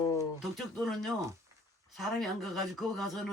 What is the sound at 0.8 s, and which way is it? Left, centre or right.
Speech, centre.